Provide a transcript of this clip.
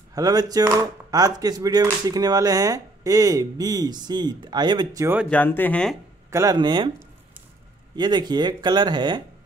Hello बच्चों, आज के इस वीडियो में सीखने वाले हैं ABC। आइए बच्चों जानते हैं कलर नेम। ये देखिए कलर है।